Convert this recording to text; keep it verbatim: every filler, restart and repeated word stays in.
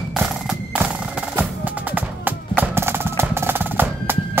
(no speech)